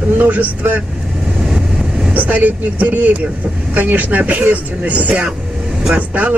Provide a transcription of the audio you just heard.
Множество столетних деревьев. Конечно, общественность вся восстала.